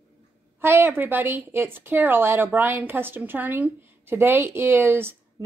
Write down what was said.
Hi everybody, it's Carol at O'Brien Custom Turning. Today is